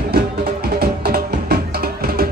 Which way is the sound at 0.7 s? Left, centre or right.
Right.